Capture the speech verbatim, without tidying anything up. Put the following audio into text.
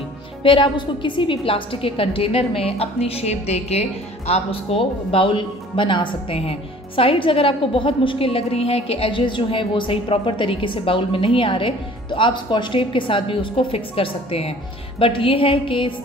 फिर आप उसको किसी भी प्लास्टिक के कंटेनर में अपनी शेप दे के आप उसको बाउल बना सकते हैं। साइड्स अगर आपको बहुत मुश्किल लग रही हैं कि एजेस जो है वो सही प्रॉपर तरीके से बाउल में नहीं आ रहे, तो आप स्कॉच टेप के साथ भी उसको फिक्स कर सकते हैं। बट ये है कि।